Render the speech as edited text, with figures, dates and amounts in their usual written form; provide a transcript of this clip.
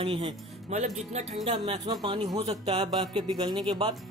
है, मतलब जितना ठंडा मैक्सिमम पानी हो सकता है बर्फ के पिघलने के बाद।